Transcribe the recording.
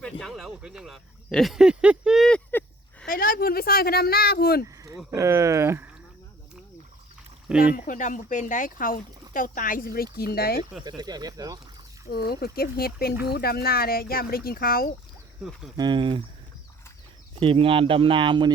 เป็นหยังแล้ว เป็นหยังล่ะ ไปเลยพุ้น ไปซอยเขาดำนาพุ้น เออ นี่ ดำ คนดำบ่เป็นได้ เขาเจ้าตายสิบ่ได้กินได้ เป็นตะเกียบเห็ดเนาะ เออ ข้อยเก็บเห็ดเป็นอยู่ ดำนาแหละ ย่านบ่ได้กินข้าว เออ ทีมงานดำนามื้อนี